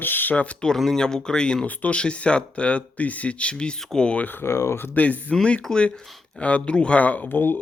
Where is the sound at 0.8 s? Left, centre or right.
Centre.